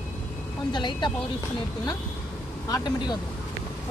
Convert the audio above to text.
கொஞ்சம் லைட்டாக power use பண்ணி எடுத்தீங்கன்னா ஆட்டோமேட்டிக்காக வந்துடும்.